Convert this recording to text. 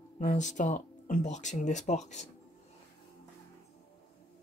Now let's start unboxing this box.